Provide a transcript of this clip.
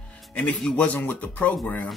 And if you wasn't with the program,